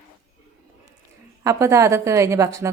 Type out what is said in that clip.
അപ്പോൾ അതൊക്കെ കഴിഞ്ഞ് ഭക്ഷണം.